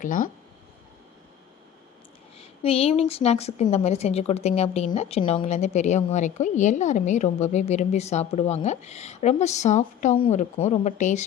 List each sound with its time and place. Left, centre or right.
0.0 s speech: left
2.4 s a sound: left
3.1 s a woman's voice: left